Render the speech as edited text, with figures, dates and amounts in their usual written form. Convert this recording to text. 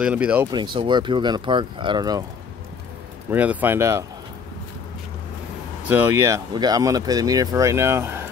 Going to be the opening, so where people are going to park, I don't know. We're going to have to find out. So yeah, I'm going to pay the meter for right now.